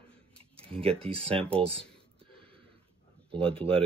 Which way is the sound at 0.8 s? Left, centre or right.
Right.